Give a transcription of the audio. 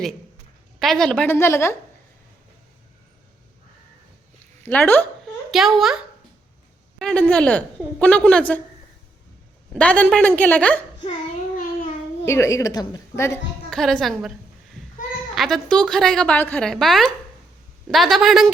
काय झालं? भांडण झालं का लाडू? क्या हुआ? भांडण झालं कुणा कुणाचं? दादान भांडण केलं का? इकडं इकडं थांब बरं. दादा, खरं सांग बरं आता, तू खरं आहे का बाळ खरं आहे? बाळ, दादा भांडण.